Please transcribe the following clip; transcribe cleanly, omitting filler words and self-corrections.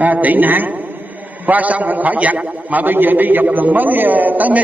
Tị nạn qua sông khỏi giặc, mà bây giờ đi dọc đường mới tới.